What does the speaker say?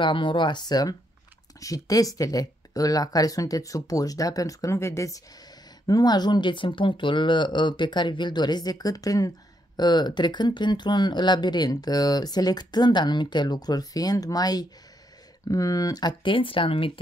Amoroasă și testele la care sunteți supuși, da? Pentru că nu vedeți, nu ajungeți în punctul pe care vi-l doresc decât trecând printr-un labirint, selectând anumite lucruri, fiind mai atenți la anumite.